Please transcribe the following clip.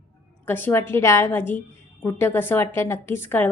कशी वाटली डाळ भाजी, कुठं कसं वाटलं नक्कीच कळवा.